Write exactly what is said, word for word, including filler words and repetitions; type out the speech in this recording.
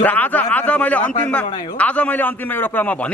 र आज आज मैले अन्तिममा आज मैले अन्तिममा एउटा कुरा म भनि।